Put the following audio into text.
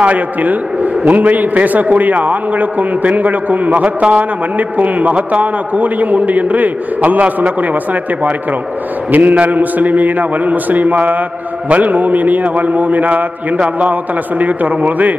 ஆயத்தில் உண்மை பேசக்கூடிய ஆண்களுக்கும் பெண்களுக்கும் மகத்தான மன்னிப்பும் மகத்தான கூலியும் உண்டு என்று அல்லாஹ் சொல்லக்கூடிய வசனத்தை பார்க்கிறோம். இன்னல் முஸ்லிமீன வல் முஸ்லிமாத் வல் மூமினீன வல் மூமினாத் என்று அல்லாஹ் தஆலா சொல்லிவிட்டு வரும்பொழுது,